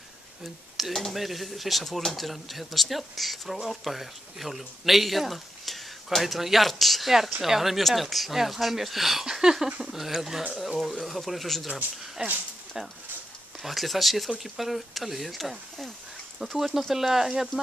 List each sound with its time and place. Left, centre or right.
0.7 s speech: centre
13.6 s speech: centre